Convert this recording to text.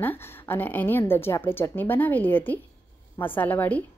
અને એની અંદર જે આપણે ચટણી બનાવેલી હતી મસાલાવાળી.